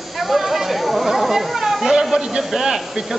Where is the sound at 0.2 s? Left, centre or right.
Centre.